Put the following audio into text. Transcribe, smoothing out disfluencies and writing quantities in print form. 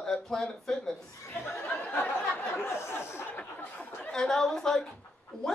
at Planet Fitness. And I was like, when